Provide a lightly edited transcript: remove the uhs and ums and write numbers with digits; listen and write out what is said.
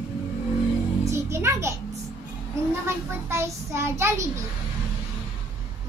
Chicken nuggets. Doon naman po tayo sa Jollibee.